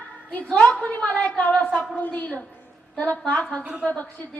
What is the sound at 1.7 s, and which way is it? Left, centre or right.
Speech, centre.